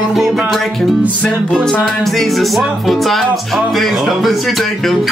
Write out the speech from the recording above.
We'll be breaking. Simple times, these are simple times. Days come as we take them.